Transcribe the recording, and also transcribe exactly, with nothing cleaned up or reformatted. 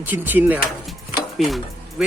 ชิ้นๆเลยครับ นี่